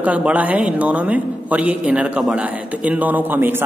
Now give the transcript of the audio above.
का बड़ा है इन दोनों में और ये इनर का बड़ा है, तो इन दोनों को हम एक साथ।